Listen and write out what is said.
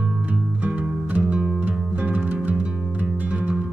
(no speech)